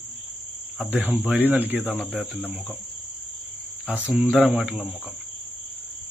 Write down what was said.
അദ്ദേഹം ബലി നൽകിയതാണ് അദ്ദേഹത്തിന്റെ മുഖം, ആ സുന്ദരമായിട്ടുള്ള മുഖം.